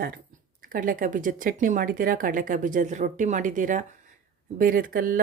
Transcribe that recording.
ಕಡಲೆಕಾಯಿ ಬೀಜದ ಚಟ್ನಿ ಮಾಡಿದ್ದೀರಾ, ಕಡಲೆಕಾಯಿ ಬೀಜದ ರೊಟ್ಟಿ ಮಾಡಿದ್ದೀರಾ, ಬೇರೆದಕ್ಕೆಲ್ಲ.